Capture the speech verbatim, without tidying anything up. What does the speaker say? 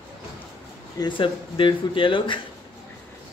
ये सब डेढ़ फुटिया लोग।